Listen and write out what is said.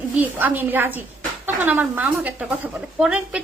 বিয়ে, আমি রাজি। তখন আমার মা আমাকে একটা কথা বলে, পরের পেট।